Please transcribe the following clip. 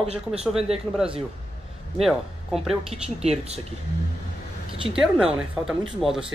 Já começou a vender aqui no Brasil. Meu, comprei o kit inteiro disso aqui. Kit inteiro não, né? Falta muitos módulos.